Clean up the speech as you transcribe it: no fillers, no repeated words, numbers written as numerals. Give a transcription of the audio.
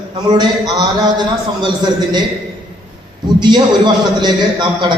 നമ്മളുടെ ആരാധനാ സംവത്സരത്തിന്റെ പുതിയ ഒരു വർഷത്തിലേക്ക് നാം.